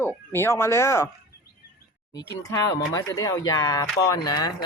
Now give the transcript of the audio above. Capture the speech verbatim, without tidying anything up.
หมีออกมาเร็ว หมีกินข้าวหมอมาจะได้เอายาป้อนนะ